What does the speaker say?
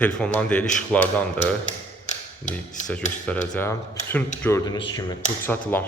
Telefondan deyil, işıqlardandır. İndi sizə göstərəcəm. Bütün gördüyünüz kimi pulsat.